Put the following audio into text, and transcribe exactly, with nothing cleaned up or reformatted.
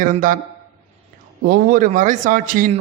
இருந்தான். ஒவ்வொரு மறைசாட்சியின்.